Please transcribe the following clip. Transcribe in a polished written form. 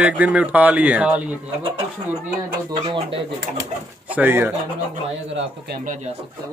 एक दिन में उठा लिए हैं। उठा लिए थे। अब कुछ मुर्गियां जो दो दो अंडे देती हैं। सही है। कैमरा घुमाए, अगर आपका कैमरा जा सकता है।